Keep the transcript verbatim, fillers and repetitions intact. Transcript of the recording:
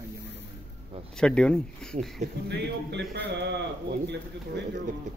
छड्डेओ नी। नहीं, वो क्लिप हैगा, वो क्लिप च थोड़ी।